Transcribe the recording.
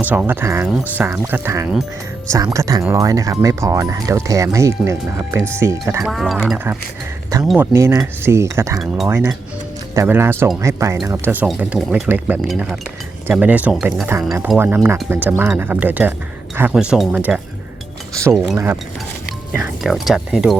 2 กระถาง 3 กระถาง 3 กระถาง100นะครับ ไม่พอนะเดี๋ยวแถมให้อีกหนึ่งนะครับ เป็น 4 กระถาง100นะครับ ทั้งหมดนี้นะ4กระถาง100นะ แต่เวลาส่งให้ไปนะครับ จะส่งเป็นถุงเล็ก ๆ แบบนี้นะครับ จะไม่ได้ส่งเป็นกระถางนะ เพราะว่าน้ำหนักมันจะมากนะครับ เดี๋ยวจะค่าขนส่งมันจะ สูงนะครับ เดี๋ยวจัดให้ดู